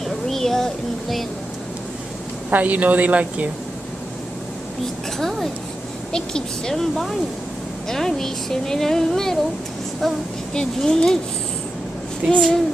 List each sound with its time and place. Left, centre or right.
0.0 s a sound: centre
2.5 s a woman's voice: right
6.1 s a woman's voice: centre
10.5 s a woman's voice: centre
12.3 s a woman's voice: centre